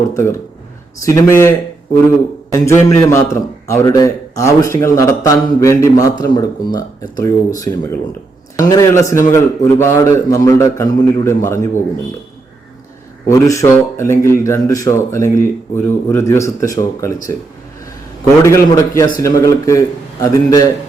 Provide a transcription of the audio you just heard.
പ്രവർത്തകർ സിനിമയെ ഒരു എൻജോയ്മെന്റിന് മാത്രം, അവരുടെ ആവശ്യങ്ങൾ നടത്താൻ വേണ്ടി മാത്രം എടുക്കുന്ന എത്രയോ സിനിമകളുണ്ട്. അങ്ങനെയുള്ള സിനിമകൾ ഒരുപാട് നമ്മളുടെ കൺമുന്നിലൂടെ മറഞ്ഞു പോകുന്നുണ്ട്. ഒരു ഷോ അല്ലെങ്കിൽ രണ്ട് ഷോ അല്ലെങ്കിൽ ഒരു ദിവസത്തെ ഷോ കളിച്ച് കോടികൾ മുടക്കിയ സിനിമകൾക്ക് അതിന്റെ